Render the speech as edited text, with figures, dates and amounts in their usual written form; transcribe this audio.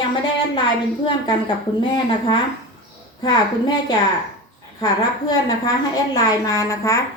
ยังไม่ได้ add ไลน์เป็นเพื่อนกันกับคุณแม่นะคะ ค่ะคุณแม่จะ ค่ะรับเพื่อนนะคะ ให้ add ไลน์มานะคะ